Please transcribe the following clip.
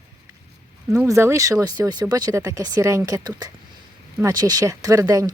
Ну, залишилося ось, бачите, таке сіреньке тут, наче ще тверденьке.